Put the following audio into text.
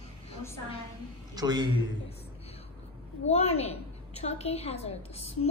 No sign. 注意。 Warning, choking hazard.